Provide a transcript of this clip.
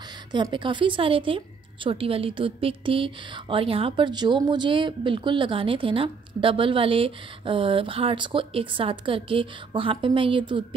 तो यहाँ पे काफ़ी सारे थे, छोटी वाली टूथपिक थी। और यहाँ पर जो मुझे बिल्कुल लगाने थे ना डबल वाले हार्ट्स को एक साथ करके, वहाँ पे मैं ये टूथपिक।